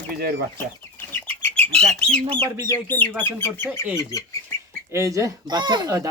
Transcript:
বিজয়ের বাচ্চা। যাক, 3 নম্বর বিজয়ীকে নির্বাচন করছে। এই যে বাচ্চা।